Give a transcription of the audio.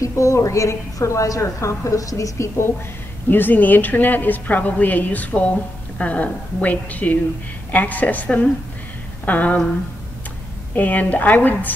People, organic fertilizer or compost to these people using the internet is probably a useful way to access them. And I would